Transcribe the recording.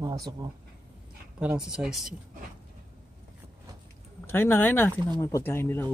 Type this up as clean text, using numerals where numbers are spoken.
Aso ko. Parang si size. Kain na, kain na. Tingnan mo yung pagkain nila.